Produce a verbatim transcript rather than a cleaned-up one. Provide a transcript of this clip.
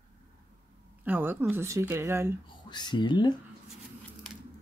Ah ouais, comment ça se fait qu'elle est là, elle? Roussil.